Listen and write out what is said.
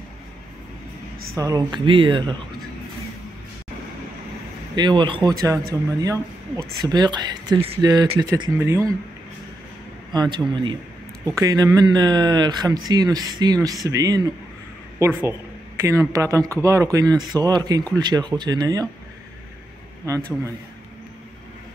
الصالون كبير الخوت. ايوا الخوت ها أنتم هنيا، والتسبيق حتى 3 المليون ها أنتم هنيا. وكاينه من 50 و60 و70 والفوق، كاينين بلاطام كبار وكاينين الصغار، كاين كلشي الخوت هنايا. ها أنتم هنيا.